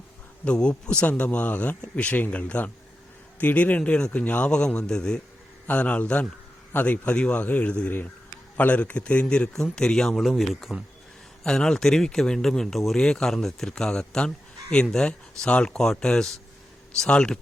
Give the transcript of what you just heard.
இந்த உப்பு சம்பந்தமாக விஷயங்கள் தான். திடீரென்று எனக்கு ஞாபகம் வந்தது. அதனால்தான் அதை பதிவாக எழுதுகிறேன். பலருக்கு தெரிந்திருக்கும், தெரியாமலும் இருக்கும். அதனால் தெரிவிக்க வேண்டும் என்ற ஒரே காரணத்திற்காகத்தான் இந்த salt quarters, salt.